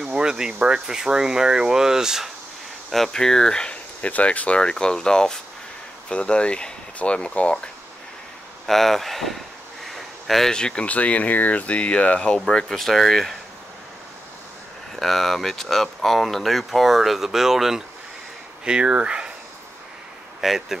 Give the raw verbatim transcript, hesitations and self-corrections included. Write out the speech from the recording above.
Where the breakfast room area was up here, it's actually already closed off for the day. It's eleven o'clock. Uh, as you can see in here is the uh, whole breakfast area. Um, it's up on the new part of the building here at the